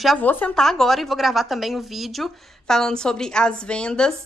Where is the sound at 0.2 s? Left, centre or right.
Left.